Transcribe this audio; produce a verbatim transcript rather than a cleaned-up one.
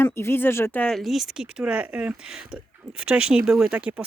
I widzę, że te listki, które wcześniej były takie